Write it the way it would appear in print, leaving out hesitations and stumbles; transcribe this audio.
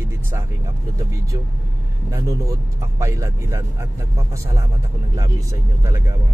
Edit sa aking upload na video. Nanonood ang pailan-ilan at nagpapasalamat ako ng labis sa inyo talaga, mga.